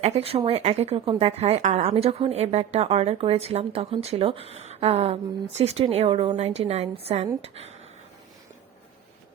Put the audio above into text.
এক এক সময় এক এক রকম দেখায়। আর আমি যখন এই ব্যাগটা অর্ডার করেছিলাম তখন ছিল €16.99।